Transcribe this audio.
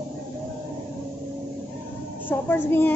Shoppers भी हैं।